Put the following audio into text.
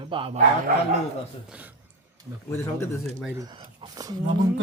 বাবা। লোক আছে। ওই যে সংকেত আছে বাইরে।